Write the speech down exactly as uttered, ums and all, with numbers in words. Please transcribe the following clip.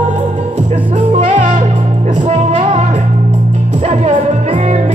It's so wrong, it's so wrong that you're to leave me.